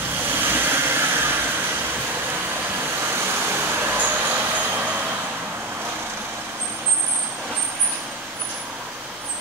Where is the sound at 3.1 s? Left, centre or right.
Right.